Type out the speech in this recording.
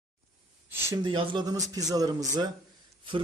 Şimdi hazırladığımız pizzalarımızı